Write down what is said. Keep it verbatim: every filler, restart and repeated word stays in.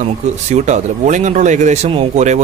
നമുക്ക് സ്യൂട്ട് ആകത്തില്ല. Volume control ഏകദേശം നമുക്ക് ഒരേപോലെ.